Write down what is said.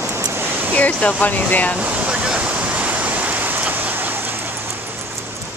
You're so funny, Zan.